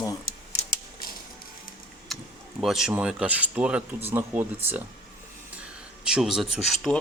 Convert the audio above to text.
Бачимо, яка штора тут знаходиться. Чув за цю штору.